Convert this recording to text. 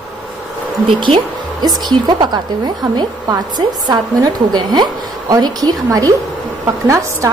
देखिए, इस खीर को पकाते हुए हमें 5 से 7 मिनट हो गए हैं और ये खीर हमारी पकना स्टार्ट।